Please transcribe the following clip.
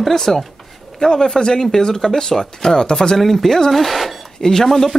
Pressão. E ela vai fazer a limpeza do cabeçote. Aí, ó, tá fazendo a limpeza, né? E já mandou.